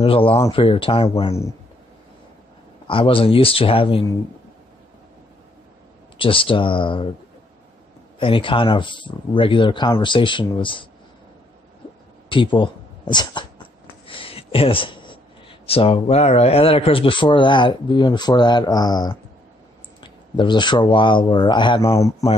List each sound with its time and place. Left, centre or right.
0.0 s speech: left
2.9 s speech: left
6.1 s speech: left
8.2 s speech: left
12.3 s speech: left